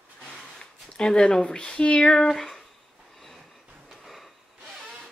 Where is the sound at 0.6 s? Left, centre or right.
Centre.